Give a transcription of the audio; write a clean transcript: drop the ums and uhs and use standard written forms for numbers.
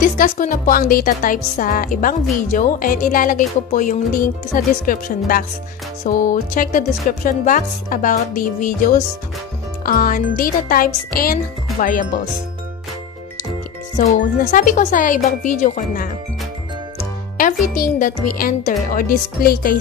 Discuss ko na po ang data types sa ibang video and ilalagay ko po yung link sa description box. So, check the description box about the videos on data types and variables. Okay. So, nasabi ko sa ibang video ko na everything that we enter or display kay